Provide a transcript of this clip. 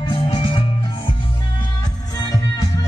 (no speech)